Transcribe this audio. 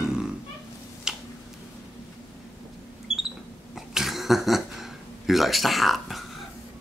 He was like, stop.